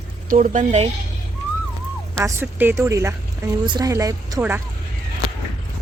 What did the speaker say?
तोड बंद आहे आज, सुट्टी आहे तोडीला आणि ऊस राहिलाय थोडा.